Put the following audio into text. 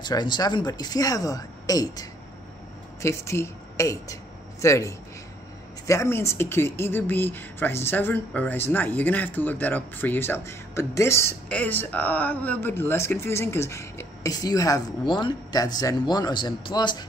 Ryzen 7, but if you have a 8, 58, 30, that means it could either be Ryzen 7 or Ryzen 9. You're gonna have to look that up for yourself. But this is a little bit less confusing because if you have 1, that's Zen 1 or Zen Plus.